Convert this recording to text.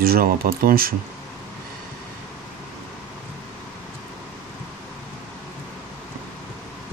Жало потоньше.